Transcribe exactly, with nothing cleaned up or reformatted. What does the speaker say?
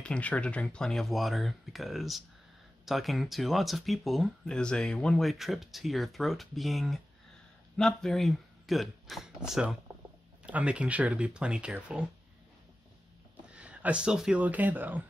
Making sure to drink plenty of water because talking to lots of people is a one-way trip to your throat being not very good. So I'm making sure to be plenty careful. I still feel okay though.